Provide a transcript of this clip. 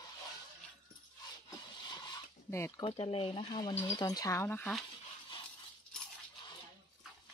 แดดก็จะแรงนะคะ วันนี้ตอนเช้านะคะ